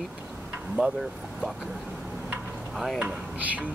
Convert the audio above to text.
Motherfucker. I am a cheap.